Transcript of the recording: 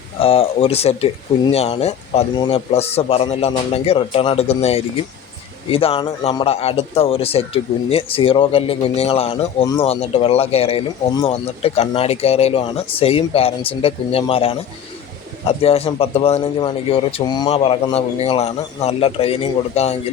ഒരു സെറ്റ് കുഞ്ഞാണ്. 13+ പറന്നില്ല എന്നുണ്ടെങ്കിൽ റിട്ടേൺ എടുക്കുന്നതായിരിക്കും. ഇതാണ് നമ്മുടെ അടുത്ത ഒരു സെറ്റ് കുഞ്ഞ്. സീറോ കല്ല് കുഞ്ഞുങ്ങളാണ്. ഒന്ന് വന്നിട്ട് വെള്ളക്കയറയിലും ഒന്ന് വന്നിട്ട് കണ്ണാടിക്കയറയിലുമാണ്. സെയിം പാരൻസിന്റെ കുഞ്ഞന്മാരാണ്. അത്യാവശ്യം 10-15 മണിക്കൂർ ചുമ്മാ പറക്കുന്ന കുഞ്ഞുങ്ങളാണ്. നല്ല ട്രെയിനിങ് കൊടുക്കാമെങ്കിൽ.